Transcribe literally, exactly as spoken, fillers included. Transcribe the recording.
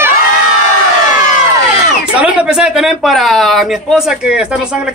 Saludos especial también para mi esposa que está en Los Ángeles.